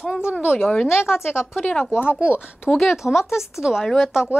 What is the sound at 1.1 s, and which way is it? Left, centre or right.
Speech, centre.